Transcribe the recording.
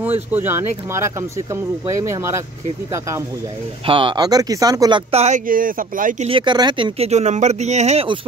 इसको जाने कि हमारा कम से कम रुपए में हमारा खेती का काम हो जाएगा। हाँ, अगर किसान को लगता है कि सप्लाई के लिए कर रहे हैं तो इनके जो नंबर दिए हैं उस।